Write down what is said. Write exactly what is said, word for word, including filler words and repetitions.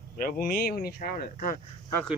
เดี๋ยวพรุ่งนี้พรุ่งนี้เช้าเลยถ้าถ้าคืน